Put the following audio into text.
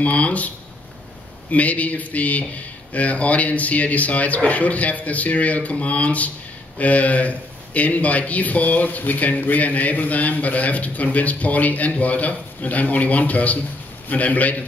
Commands. Maybe if the audience here decides we should have the serial commands in by default, we can re-enable them, but I have to convince Pauli and Walter, and I'm only one person, and I'm late in